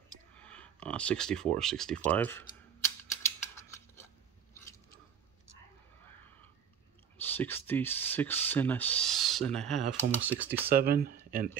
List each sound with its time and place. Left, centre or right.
0.3 s a sound: centre
7.2 s speech: centre
10.7 s speech: right